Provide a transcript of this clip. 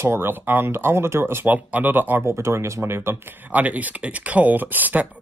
And I want to do it as well. I know that I won't be doing as many of them. And it's called Step